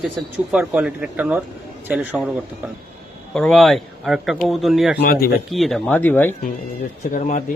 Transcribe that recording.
Super কোয়ালিটির একটা নর, চাইলে সংগ্রহ করতে পারেন। বড় ভাই, আরেকটা কবুতর নিয়ে আসছেন। মাদি ভাই। কি এটা মাদি ভাই? রেড চেকার মাদি।